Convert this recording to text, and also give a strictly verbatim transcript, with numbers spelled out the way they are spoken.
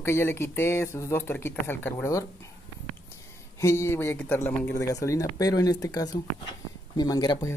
Ok, ya le quité sus dos tuerquitas al carburador y voy a quitar la manguera de gasolina, pero en este caso mi manguera pues.